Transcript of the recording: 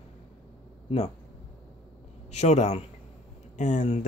No. Showdown. And